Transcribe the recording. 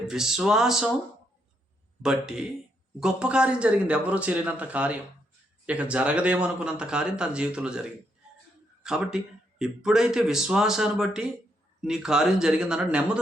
విశ్వాసం బట్టి గొప్ప కార్యం జరిగింది. ఎవరూ చేయలేనంత కార్యం, ఇక జరగదేమో అనుకున్నంత కార్యం తన జీవితంలో జరిగింది. కాబట్టి ఎప్పుడైతే విశ్వాసాన్ని బట్టి నీ కార్యం జరిగిందన్న నెమ్మది.